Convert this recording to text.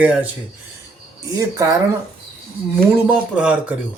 ગયા છે, એ કારણ મૂળમાં પ્રહાર કર્યો.